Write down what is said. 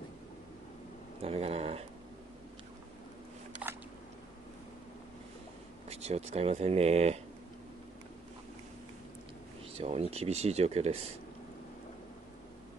ダメかな。口を使いませんね。非常に厳しい状況です。